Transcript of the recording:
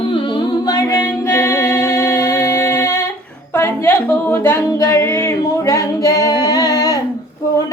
வழங்க பஞ்சபூதங்கள் முழங்க.